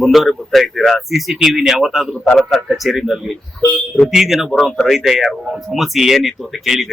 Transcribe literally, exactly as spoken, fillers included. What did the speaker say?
ಬಂದವರೇ ಬರ್ತಾ ಇದ್ದೀರಾ? C C TV ಯಾವತ್ತಾದ್ರೂ ತಾಲೂಕಾ ಕಚೇರಿನಲ್ಲಿ ಪ್ರತಿದಿನ ಬರುವಂತ ರೈತ ಯಾರು, ಅವ್ನ ಸಮಸ್ಯೆ ಏನಿತ್ತು ಅಂತ ಕೇಳಿದ್ದೀರಾ?